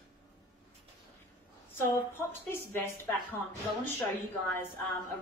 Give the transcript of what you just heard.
So I've popped this vest back on because I want to show you guys a